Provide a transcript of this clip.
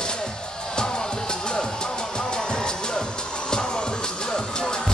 All my bitches love it. All my bitches love it. All my bitches love it.